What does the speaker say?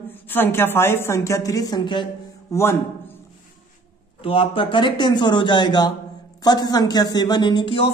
संख्या 5, संख्या 3, संख्या 1। तो आपका करेक्ट आंसर हो जाएगा पथ संख्या 7, यानी कि।